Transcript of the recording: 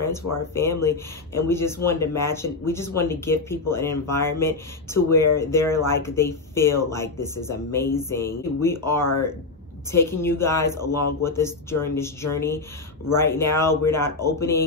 Friends, for our family, and we just wanted to match, and we just wanted to give people an environment to where they're like, they feel like this is amazing. We are taking you guys along with us during this journey. Right now, we're not opening.